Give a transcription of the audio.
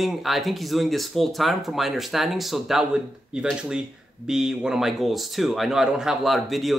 I think he's doing this full time from my understanding, so that would eventually be one of my goals too. I know I don't have a lot of videos.